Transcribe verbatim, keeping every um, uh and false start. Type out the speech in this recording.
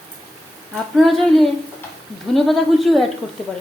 আপনারা চাইলে ধনে পাতা কুচিও অ্যাড করতে পারেন।